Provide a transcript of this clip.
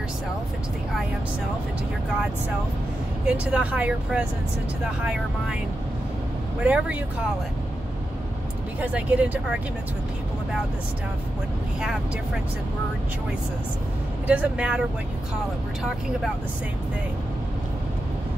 Self, into the I am self, into your God self, into the higher presence, into the higher mind, whatever you call it. Because I get into arguments with people about this stuff when we have difference in word choices. It doesn't matter what you call it. We're talking about the same thing.